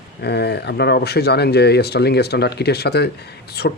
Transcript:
আপনারা অবশ্যই জানেন যে স্টারলিংক স্ট্যান্ডার্ড কিটের সাথে ছোট্ট।